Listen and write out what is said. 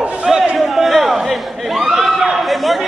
Shut your mouth! Hey, Marcus.